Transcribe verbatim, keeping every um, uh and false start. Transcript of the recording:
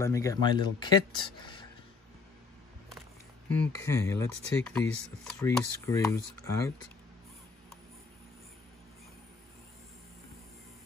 Let me get my little kit. Okay, let's take these three screws out.